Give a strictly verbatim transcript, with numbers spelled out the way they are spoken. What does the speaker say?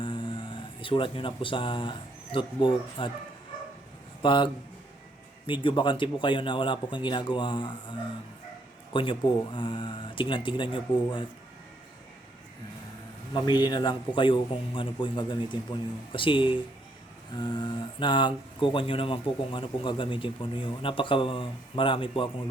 Uh, isulat nyo na po sa notebook at pag medyo bakante po kayo na wala po kayong ginagawa, uh, kunyo po, uh, tignan-tignan nyo po at uh, mamili na lang po kayo kung ano po yung gagamitin po niyo. Kasi uh, nagkukuha nyo naman po kung ano pong gagamitin po niyo. Napaka marami po akong.